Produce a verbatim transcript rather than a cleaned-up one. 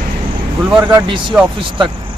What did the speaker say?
Gulbarga D C office तक।